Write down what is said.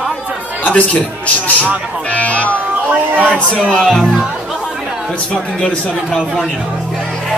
I'm just kidding. Shh, shh. All right, so let's fucking go to Southern California.